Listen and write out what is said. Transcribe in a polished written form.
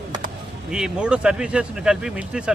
ఈ మూడు సర్వీసెస్ను కలిపి మిలిటరీ.